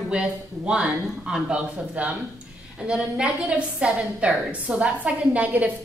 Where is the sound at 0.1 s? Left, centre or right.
Centre.